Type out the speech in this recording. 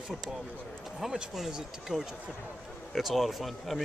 Football player. How much fun is it to coach a football player? It's a lot of fun. I mean,